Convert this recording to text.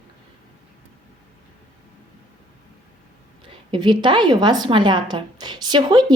Вітаю вас, малята! Сьогодні